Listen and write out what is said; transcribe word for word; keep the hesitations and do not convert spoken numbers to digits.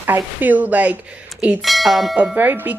I feel like it's um, a very big